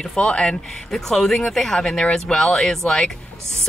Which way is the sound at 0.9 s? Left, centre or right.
Centre.